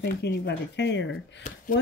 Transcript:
Think anybody cared.